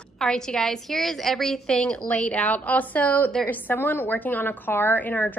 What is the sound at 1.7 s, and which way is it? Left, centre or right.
A woman's voice, left.